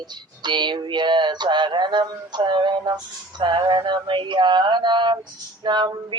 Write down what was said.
திவ்ய சரணம் சரணம் சரணமையா நான் நம்பி.